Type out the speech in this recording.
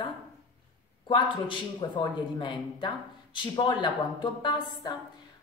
4-5 foglie di menta, cipolla quanto basta.